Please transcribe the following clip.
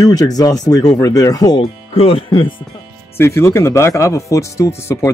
Huge exhaust leak over there. Oh goodness. So if you look in the back, I have a footstool to support